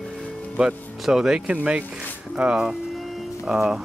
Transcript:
But so they can make